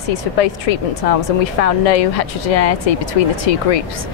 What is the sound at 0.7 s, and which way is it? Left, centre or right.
A woman's voice, left.